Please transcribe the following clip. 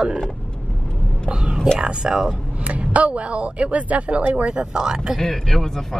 Yeah, so, oh well, it was definitely worth a thought. It was a fun